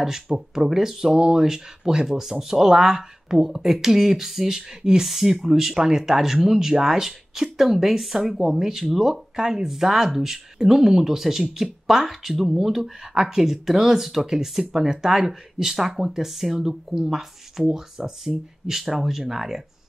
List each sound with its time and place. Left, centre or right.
0.0 s speech: centre
1.1 s speech: right